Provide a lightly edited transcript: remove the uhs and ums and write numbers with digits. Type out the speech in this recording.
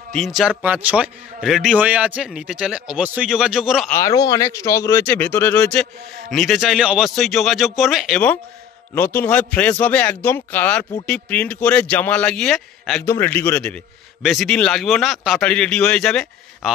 3, 4, 5, 6 ready হয়ে আছে। নিতে চাইলে অবশ্যই যোগাযোগ করো। আরও অনেক স্টক রয়েছে, ভেতরে রয়েছে, নিতে চাইলে অবশ্যই যোগাযোগ করবে। এবং নতুন হয় ফ্রেশভাবে একদম কালার পুটি প্রিন্ট করে জামা লাগিয়ে একদম রেডি করে দেবে। বেশি দিন লাগবেও না, তাড়াতাড়ি রেডি হয়ে যাবে।